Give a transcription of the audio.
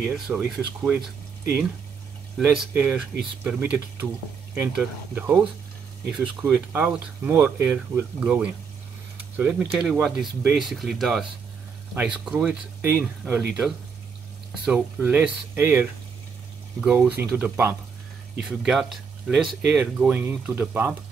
Here, so if you screw it in, less air is permitted to enter the hose. If you screw it out, more air will go in. So let me tell you what this basically does. I screw it in a little, so less air goes into the pump. If you got less air going into the pump,